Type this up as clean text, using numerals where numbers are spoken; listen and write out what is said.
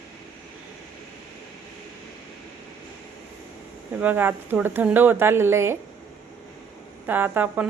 हे बघा, आता थोडं थंड होत आलेलं आहे. तर आता आपण